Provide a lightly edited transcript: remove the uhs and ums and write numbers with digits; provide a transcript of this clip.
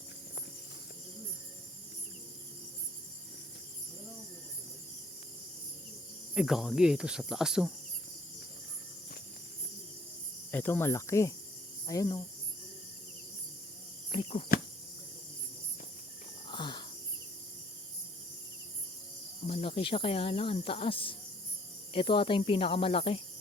Eh gagi, ito sa taas oh. Ito malaki. Ayan oh. Rico. Ah. Malaki siya kaya lang ang taas. Ito ata yung pinakamalaki.